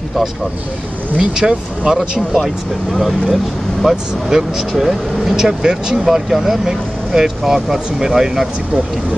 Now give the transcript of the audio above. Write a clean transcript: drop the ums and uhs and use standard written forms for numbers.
Աշխարհում։ Մինչև առաջին պահից պետք է դա լիներ, բայց դեռ ուշ չէ, մինչև վերջին վայրկյանը մենք մեր քաղաքացու, մեր հայրենակցի կողքին։